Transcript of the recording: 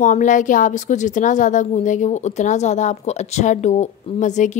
Formula है कि आप इसको जितना ज़्यादा गूंदेंगे वो उतना ज़्यादा आपको अच्छा डो, मज़े की।